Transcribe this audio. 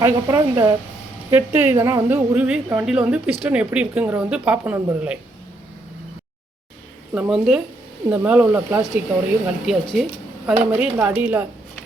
அதுக்கப்புறம் இந்த 8 இதெல்லாம் வந்து உருவி இந்த வண்டியில் வந்து பிஸ்டன் எப்படி இருக்குங்கிற வந்து பார்ப்போம் நண்பர்களே. நம்ம வந்து இந்த மேலே உள்ள பிளாஸ்டிக் கவரையும் கழட்டியாச்சு. அதே மாதிரி இந்த அடியில்.